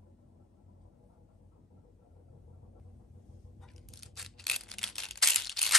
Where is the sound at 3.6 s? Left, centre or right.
Centre.